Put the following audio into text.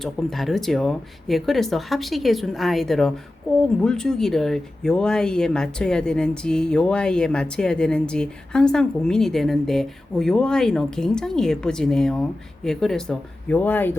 조금 다르죠. 예, 그래서 합식해준 아이들은 꼭 물주기를 요 아이에 맞춰야 되는지 요 아이에 맞춰야 되는지 항상 고민이 되는데 요 아이는 굉장히 예뻐지네요. 예, 그래서 요 아이도.